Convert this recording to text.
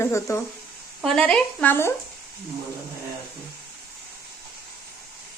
होतो. हो ना रे मामू? मला नाही.